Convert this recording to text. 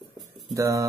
The